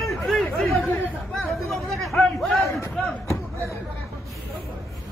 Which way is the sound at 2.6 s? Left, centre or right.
Left.